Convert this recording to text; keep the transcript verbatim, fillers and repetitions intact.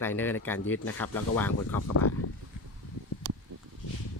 Liner ในการยึดนะครับ แล้วก็วางบนขอบกระบะ